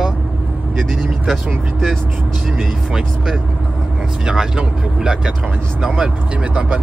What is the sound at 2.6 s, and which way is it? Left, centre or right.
Speech, centre.